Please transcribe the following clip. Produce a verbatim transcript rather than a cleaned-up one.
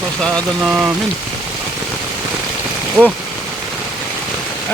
Kalsada namin. Oh.